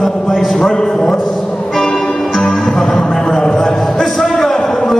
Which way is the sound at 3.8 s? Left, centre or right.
Centre.